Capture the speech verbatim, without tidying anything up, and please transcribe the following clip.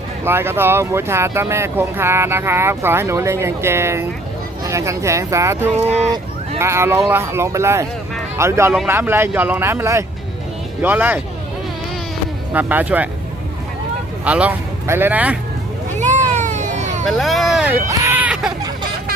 ลอยกระทงบูชาเจ้าแม่คงคานะครับ ขอให้หนูเรียนเก่งๆอย่างแข็งแข็งสาธุอ่ะเอาลงละลงไปเลย เอาหย่อนลงน้ำไปเลยหย่อนลงน้ำไปเลย หย่อนเลย มาป้าช่วย เอาลงไปเลยนะ ไปเลย ไปเลยว้า